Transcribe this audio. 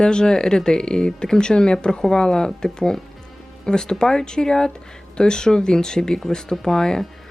Це вже ряди. І таким чином я приховала, типу, виступаючий ряд, той, що в інший бік виступає.